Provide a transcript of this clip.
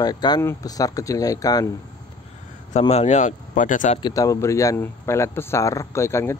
Menyesuaikan besar kecilnya ikan. Sama halnya pada saat kita pemberian pelet besar ke ikan.